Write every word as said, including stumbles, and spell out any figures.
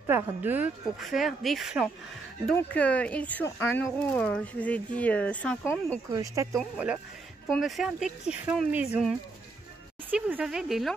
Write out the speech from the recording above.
Par deux pour faire des flans. Donc euh, ils sont un euro, euh, je vous ai dit euh, cinquante, donc euh, je t'attends, voilà, pour me faire des petits flans maison. Ici vous avez des lampes.